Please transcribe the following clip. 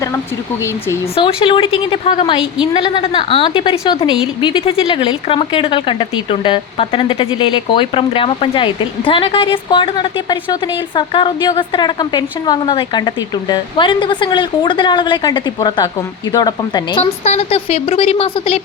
വിതരണം ചുരുക്കുകയും ചെയ്യും. സോഷ്യൽ ഓഡിറ്റിംഗിന്റെ ഭാഗമായി ഇന്നലെ നടന്ന ആദ്യ പരിശോധനയിൽ വിവിധ ജില്ലകളിൽ ക്രമക്കേടുകൾ കണ്ടെത്തിയിട്ടുണ്ട്. പത്തനംതിട്ട ജില്ലയിലെ കോയിപ്രം ഗ്രാമപഞ്ചായത്തിൽ ധനകാര്യ സ്ക്വാഡ് നടത്തിയ പരിശോധനയിൽ സർക്കാർ ഉദ്യോഗസ്ഥരടക്കം പെൻഷൻ വാങ്ങുന്നതായി കണ്ടെത്തിയിട്ടുണ്ട്. വരും ദിവസങ്ങളിൽ കൂടുതൽ ആളുകളെ കണ്ടെത്തി പുറത്താക്കും. ഇതോടൊപ്പം തന്നെ സംസ്ഥാനത്ത് ഫെബ്രുവരി മാസത്തിലെ